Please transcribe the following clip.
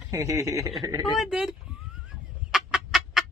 Who did?